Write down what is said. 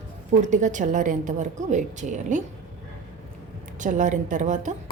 పూర్తిగా చల్లారేంత వరకు వెయిట్ చేయాలి. చల్లారిన తర్వాత.